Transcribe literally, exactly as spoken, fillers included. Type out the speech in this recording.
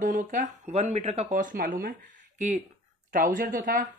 दोनों का one metre का कॉस्ट मालूम है कि ट्राउज़र जो था।